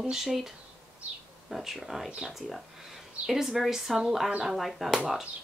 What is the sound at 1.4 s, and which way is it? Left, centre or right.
Speech, centre.